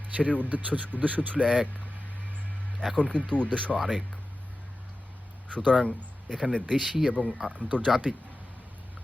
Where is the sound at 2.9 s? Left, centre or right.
Left.